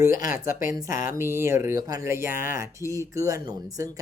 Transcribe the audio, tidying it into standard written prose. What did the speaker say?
รืออาจจะเป็นสามีหรือภรรยาที่เกื้อหนุนซึ่ง